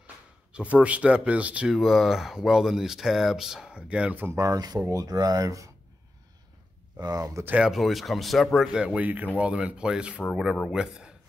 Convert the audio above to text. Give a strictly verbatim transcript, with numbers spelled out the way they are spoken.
So first step is to uh, weld in these tabs, again from Barnes four wheel Drive. Um, the tabs always come separate, that way you can weld them in place for whatever width.